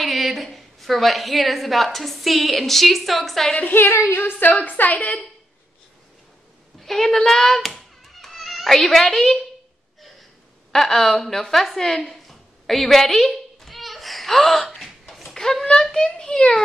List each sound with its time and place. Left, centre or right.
0.0 s a woman's voice: centre
3.7 s a woman's voice: left
6.8 s hands: centre
8.7 s a woman's voice: centre
10.7 s a woman's voice: centre
11.7 s a sound: centre